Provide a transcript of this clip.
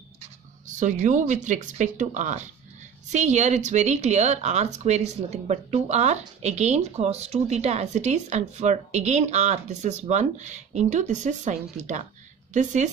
So u with respect to r. See here it's very clear, r square is nothing but 2r, again cos 2 theta as it is, and for again r this is 1 into this is sin theta. This is